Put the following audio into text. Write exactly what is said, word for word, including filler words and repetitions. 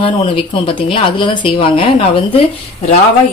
ஒன்று விற்கும் பார்த்தீங்களா, அதில் தான் செய்வாங்க. நான் வந்து ராவா.